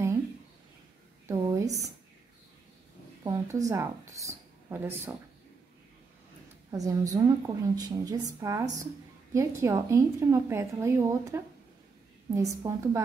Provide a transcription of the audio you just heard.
Em 2 pontos altos, olha só. Fazemos uma correntinha de espaço e aqui, ó, entre uma pétala e outra, nesse ponto